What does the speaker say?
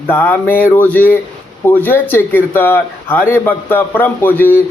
10 मे रोजी पूजेचे कीर्तन हरिभक्त परमपूजी.